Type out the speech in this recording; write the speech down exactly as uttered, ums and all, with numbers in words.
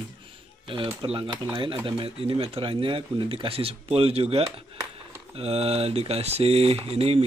Eh, perlengkapan lain ada met-, ini meterannya, kemudian dikasih sepul juga, eh, dikasih ini.